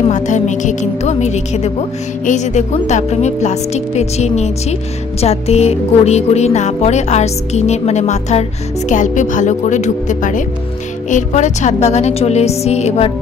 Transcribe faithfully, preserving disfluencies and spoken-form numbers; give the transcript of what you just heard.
মাথায় মেখে কিন্তু আমি রেখে দেব। এই যে দেখুন, তারপরে আমি প্লাস্টিক পেঁচিয়ে নিয়েছি যাতে গড়িয়ে গড়িয়ে না পড়ে আর স্কিনে মানে মাথার স্ক্যাল্পে ভালো করে ঢুকতে পারে। এরপরে ছাদ বাগানে চলে এসেছি। এবার।